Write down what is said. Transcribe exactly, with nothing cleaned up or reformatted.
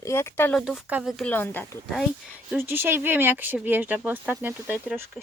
Jak ta lodówka wygląda tutaj? Już dzisiaj wiem, jak się wjeżdża, bo ostatnio tutaj troszkę.